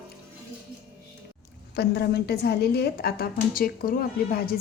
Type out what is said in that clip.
15 मिनटं झालेली आहेत. आता आपण चेक करू आपली भाजी.